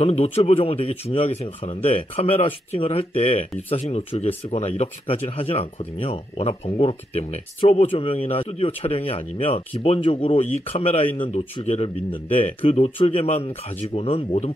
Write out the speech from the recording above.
저는 노출 보정을 되게 중요하게 생각하는데 카메라 슈팅을 할 때 입사식 노출계 쓰거나 이렇게까지는 하진 않거든요. 워낙 번거롭기 때문에. 스트로보 조명이나 스튜디오 촬영이 아니면 기본적으로 이 카메라에 있는 노출계를 믿는데 그 노출계만 가지고는 모든